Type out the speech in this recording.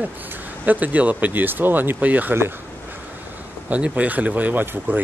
Это дело подействовало, они поехали воевать в Украину.